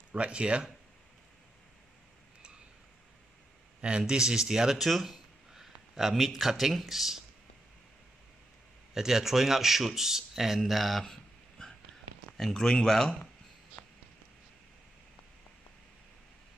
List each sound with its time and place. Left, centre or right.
0.1 s speech: right
4.1 s speech: centre
8.9 s speech: centre
11.1 s a sound: centre
12.4 s speech: centre